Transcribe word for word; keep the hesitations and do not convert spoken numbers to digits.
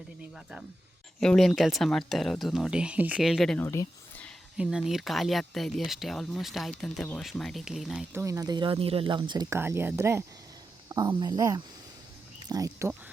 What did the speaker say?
ಇದ್ದೀನಿ ಇವಾಗ. ಇವಳೇನು ಕೆಲಸ ಮಾಡ್ತಾ ಇರೋದು ನೋಡಿ, ಇಲ್ಲಿ ಕೆಳಗಡೆ ನೋಡಿ. ಇನ್ನು ನೀರು ಖಾಲಿ ಆಗ್ತಾ ಇದೆಯಷ್ಟೇ, ಆಲ್ಮೋಸ್ಟ್ ಆಯ್ತಂತೆ. ವಾಶ್ ಮಾಡಿ ಕ್ಲೀನ್ ಆಯಿತು. ಇನ್ನು ಅದು ಇರೋ ನೀರೆಲ್ಲ ಒಂದ್ಸರಿ ಖಾಲಿ ಆದರೆ ಆಮೇಲೆ ಆಯಿತು.